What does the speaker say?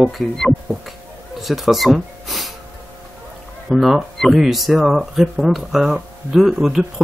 OK. De cette façon, on a réussi à répondre aux deux.